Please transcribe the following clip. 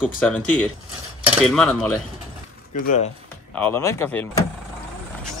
Skogsäventyr. Jag filmar den, Molly. Ska vi se. Ja, den verkar filma.